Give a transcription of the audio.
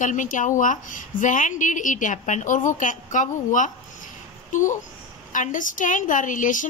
में क्या हुआ। When did it happen, और वो कब हुआ। To understand the relation.